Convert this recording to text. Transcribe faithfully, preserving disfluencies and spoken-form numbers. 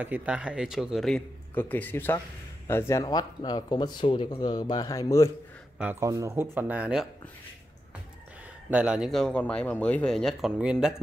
Makita hay Echo Green cực kỳ ship sắc. Uh, Gen Watt uh, Komatsu thì có G ba hai mươi và con Husqvarna nữa. Đây là những cái con máy mà mới về nhất, còn nguyên đất.